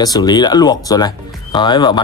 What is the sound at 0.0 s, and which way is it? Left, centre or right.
Speech, centre.